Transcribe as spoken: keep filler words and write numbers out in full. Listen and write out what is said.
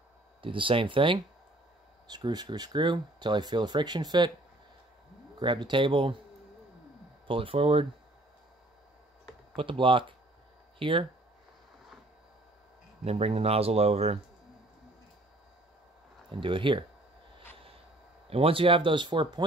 Do the same thing. Screw, screw, screw, till I feel a friction fit. Grab the table, pull it forward, put the block here, and then bring the nozzle over and do it here. And once you have those four points,